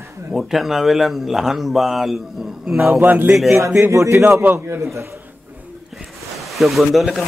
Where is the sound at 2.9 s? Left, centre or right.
Right.